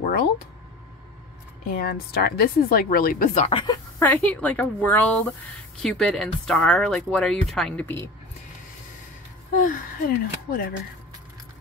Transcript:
World and star. This is like really bizarre, right? Like a world, Cupid, and star. Like, what are you trying to be? I don't know, whatever.